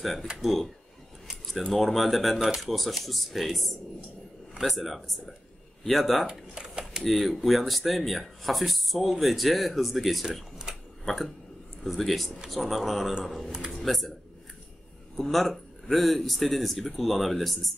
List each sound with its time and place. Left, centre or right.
0.0 s speech: centre
1.7 s speech: centre
2.4 s speech: centre
2.7 s speech: centre
6.5 s a sound: right
7.1 s speech: centre
15.1 s speech: centre